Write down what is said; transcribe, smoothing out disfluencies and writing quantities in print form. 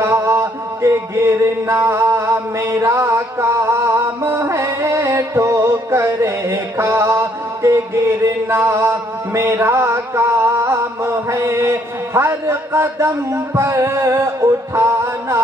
के गिरना मेरा काम है, ठोकरे खा के गिरना मेरा काम है, हर कदम पर उठाना।